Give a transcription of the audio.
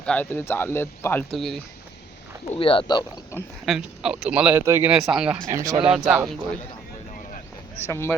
काहीतरी चाललेत फालतूगिरी. बघूया आता आपण. तुम्हाला येतोय की नाही सांगा. ॲम्स्टरडॅमचा आंघोळ 100.